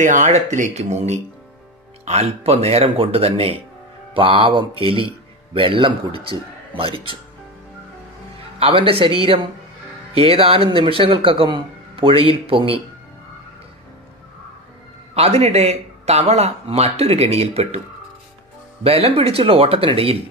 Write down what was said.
ആഴത്തിലേക്ക് മുങ്ങി. അല്പനേരം കൊണ്ട് തന്നെ പാവം എലി വെള്ളം കുടിച്ച് മരിച്ചു. അവന്റെ ശരീരം ഏതാനും നിമിഷങ്ങൾക്കകം പുഴയിൽ പൊങ്ങി. അതിനിടെ തവള മറ്റൊരു കെണിയിൽപ്പെട്ടു. ബലം പിടിച്ചുള്ള ഓട്ടത്തിനിടയിൽ.